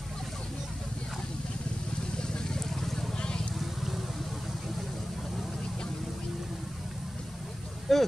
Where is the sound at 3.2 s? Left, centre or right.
Left.